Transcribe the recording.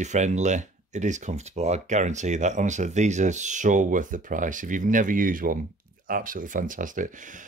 Friendly. It is comfortable, I guarantee that. Honestly, these are so worth the price. If you've never used one, absolutely fantastic.